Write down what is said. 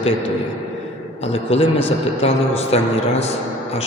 Запитує. Але коли ми запитали останній раз, а